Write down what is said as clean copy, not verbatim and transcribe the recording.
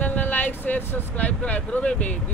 Like, share, subscribe करा करो बेबे।